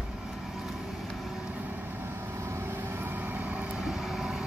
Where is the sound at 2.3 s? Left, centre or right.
Right; by 3.8 s centre.